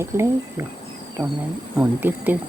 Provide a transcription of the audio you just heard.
ล็กๆ อยู่ ตรงนั้นหมุนติ้วๆ